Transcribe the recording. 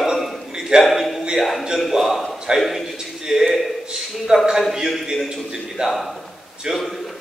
우리 대한민국의 안전과 자유민주 체제에 심각한 위협이 되는 존재입니다. 즉,